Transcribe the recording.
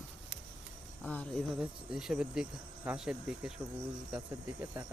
আর এইভাবে এসবের দিক, ঘাসের দিকে, সবুজ গাছের দিকে তাকা।